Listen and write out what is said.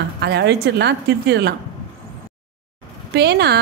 அதை அழிச்சிடலாம், திருத்திடலாம். பேனா.